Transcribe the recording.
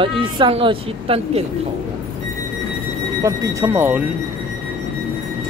1327单电头，关闭车门。